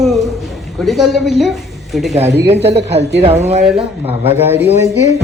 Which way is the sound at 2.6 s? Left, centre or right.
Right.